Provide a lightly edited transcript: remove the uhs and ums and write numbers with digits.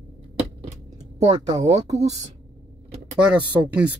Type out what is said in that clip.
Porta-óculos, para-sol com